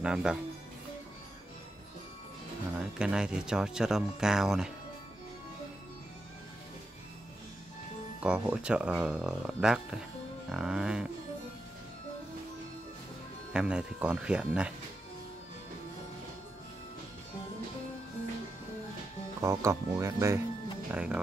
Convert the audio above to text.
Nam đồng. Đấy, cái này thì cho chất âm cao này, có hỗ trợ DAC này. Đấy. Em này thì còn khiển này, có cổng USB đây các.